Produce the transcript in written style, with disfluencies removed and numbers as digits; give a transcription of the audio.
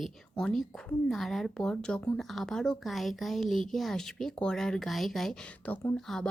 অনেকক্ষণ নাড়ার পর যখন আবারও গায়ে গায়ে লেগে আসবে, কড়ার গায়ে গায়ে, তখন আবার।